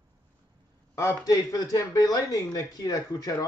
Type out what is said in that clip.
Update for the Tampa Bay Lightning, Nikita Kucherov.